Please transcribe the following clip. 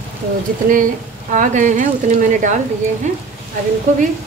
तो जितने आ गए हैं उतने मैंने डाल दिए हैं। अब इनको भी।